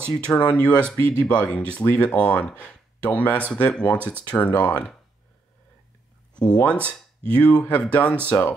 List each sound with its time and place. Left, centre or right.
0.2 s speech: centre
6.5 s speech: centre